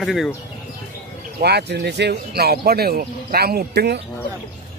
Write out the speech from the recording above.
Niku. Wah, jenisnya napa niku? Ra mudeng.